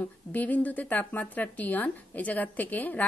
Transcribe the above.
B বিন্দুতে তাপমাত্রা T1, এই জায়গার থেকে।